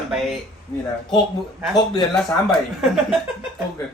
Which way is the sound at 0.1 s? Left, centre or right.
Centre.